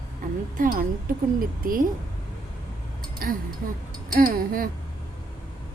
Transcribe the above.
అంతా అంటుకుండిద్ది.